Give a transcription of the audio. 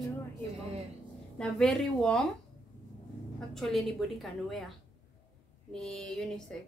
Hivyo. Na very warm. Actually anybody can wear. Ni unisex.